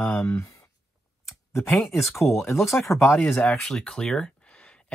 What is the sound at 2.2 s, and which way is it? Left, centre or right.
Speech, left.